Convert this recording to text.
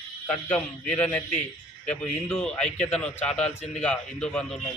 ఖడ్గం వీరనెత్తి రేపు హిందూ ఐక్యతను చాటాల్సిందిగా హిందూ బంధువులను.